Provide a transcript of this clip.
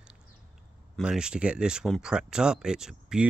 Managed to get this one prepped up. It's a